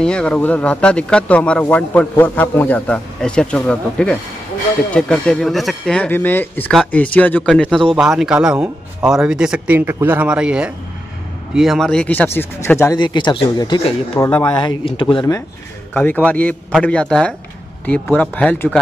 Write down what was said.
नहीं है, अगर उधर रहता दिक्कत तो हमारा 1.45 पहुंच जाता, ऐसे चल रहा तो, ठीक है। तो चेक करते हैं अभी हम देख सकते हैं। अभी मैं इसका एसी जो कंडीशनर था वो बाहर निकाला हूँ और अभी देख सकते हैं इंटरकूलर हमारा ये है। तो ये हमारा देखिए किस हिसाब से इसका जाली देखिए किस हिसाब से हो गया, ठीक है। ये प्रॉब्लम आया है इंटरकूलर में, कभी कभार ये फट भी जाता है, तो ये पूरा फैल चुका है।